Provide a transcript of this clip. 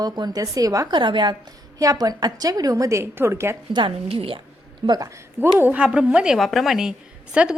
कोणत्या सेवा कराव्यात हे आपण आजच्या व्हिडिओमध्ये थोडक्यात जाणून घेऊया. बघा, गुरु हा ब्रह्मदेवाप्रमाणे.